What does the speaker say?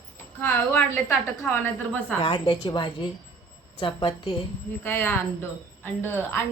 खा वाढले ताट, खावा नाही तर बसा. अंड्याची भाजी, चपाती. मी काय अंड अंड.